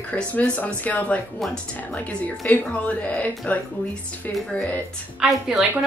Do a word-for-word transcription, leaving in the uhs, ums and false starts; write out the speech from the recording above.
Christmas on a scale of like one to ten? Like, is it your favorite holiday or like least favorite? I feel like when